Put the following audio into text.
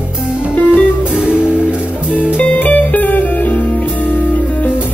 (no speech)